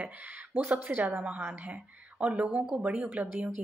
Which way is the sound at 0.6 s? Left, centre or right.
Right.